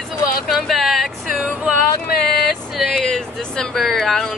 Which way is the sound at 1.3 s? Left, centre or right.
Right.